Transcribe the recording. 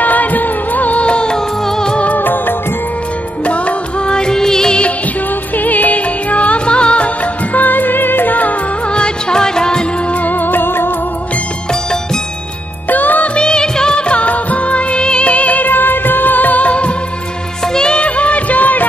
মাহারি চোখে আমার কান্না ছড়ানো। তুমি তো মায়ের আদর স্নেহ।